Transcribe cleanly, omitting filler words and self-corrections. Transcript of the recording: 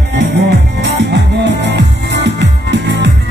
(no speech)